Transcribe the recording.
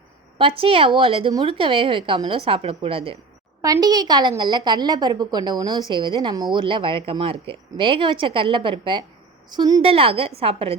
பச்சையாவோ அல்லது முழுக்க வேக வைக்காமலோ சாப்பிடக்கூடாது. பண்டிகை காலங்களில் கடலைப்பருப்பு கொண்ட உணவு செய்வது நம்ம ஊரில் வழக்கமாக இருக்குது. வேக வச்ச கடலைப்பருப்பை சுண்டலாக சாப்பிட்றது.